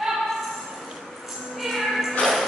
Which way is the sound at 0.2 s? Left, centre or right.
Centre.